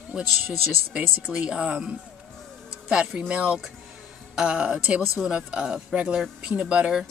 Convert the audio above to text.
which is just basically fat-free milk, a tablespoon of regular peanut butter.